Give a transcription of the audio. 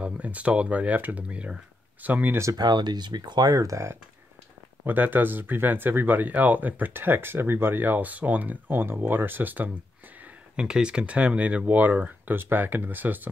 installed right after the meter. Some municipalities require that. What that does is it prevents everybody else, it protects everybody else on the water system in case contaminated water goes back into the system.